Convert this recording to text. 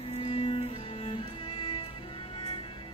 (no speech)